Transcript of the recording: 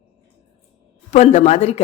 இப்போ இந்த மாதிரி.